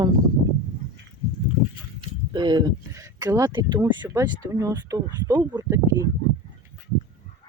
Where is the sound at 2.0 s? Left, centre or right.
Centre.